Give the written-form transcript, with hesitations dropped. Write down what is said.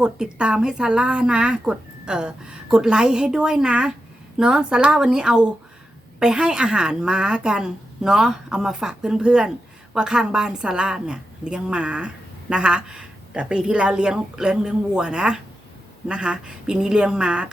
กดติดตามให้ซาร่านะ กดไลค์ให้ด้วยนะเนาะซาร่าวันนี้เอา ไปให้อาหารม้ากันเนาะเอามาฝากเพื่อนๆ ว่าข้างบ้านซาร่าเนี่ยเลี้ยงม้านะคะ แต่ปีที่แล้วเลี้ยงวัวนะ นะคะ ปีนี้เลี้ยงม้า